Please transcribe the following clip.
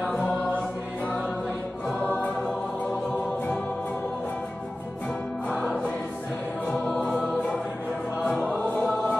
Gritando em coro, a ti, Senhor, meu valor.